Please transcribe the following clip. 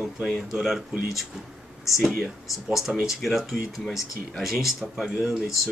Campanha do horário político, que seria supostamente gratuito, mas que a gente está pagando, a gente se